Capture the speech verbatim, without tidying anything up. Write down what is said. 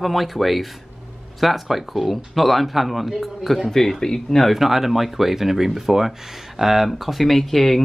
A microwave. So that's quite cool. Not that I'm planning on cooking food, but you know, we've not had a microwave in a room before. Um, coffee making.